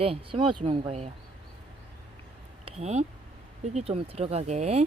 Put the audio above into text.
심어주는 거예요. 이렇게 흙이 좀 들어가게.